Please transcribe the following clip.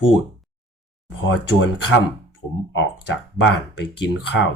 พูด พอจวนค่ำผมออกจากบ้านไปกินข้าว